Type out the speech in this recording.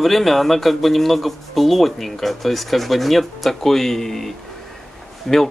Время она как бы немного плотненькая, то есть как бы нет такой.